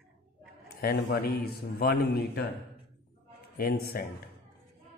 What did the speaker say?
And buries 1 meter in sand.